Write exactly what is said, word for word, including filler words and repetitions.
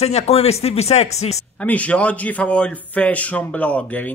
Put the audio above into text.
Insegna come vestirvi sexy. Amici, oggi farò il fashion blogger.